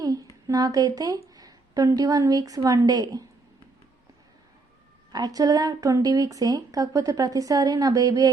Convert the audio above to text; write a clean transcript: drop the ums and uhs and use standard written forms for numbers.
నాకైతే 21 weeks 1 day. యాక్చువల్గా నాకు 20 వీక్సే, కాకపోతే ప్రతిసారి నా బేబీ.